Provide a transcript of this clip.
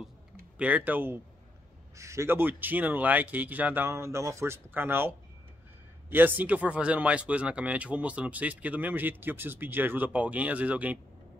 Aperta o... Chega a botina no like aí que já dá uma força pro canal. E assim que eu for fazendo mais coisas na caminhonete, eu vou mostrando pra vocês, porque do mesmo jeito que eu preciso pedir ajuda pra alguém, às vezes alguém